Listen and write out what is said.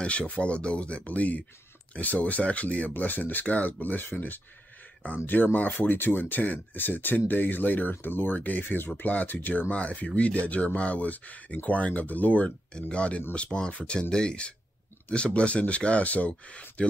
Shall follow those that believe. And so it's actually a blessing in disguise. But let's finish. Jeremiah 42:10. It said 10 days later, the Lord gave his reply to Jeremiah. If you read that, Jeremiah was inquiring of the Lord and God didn't respond for 10 days. It's a blessing in disguise. So they're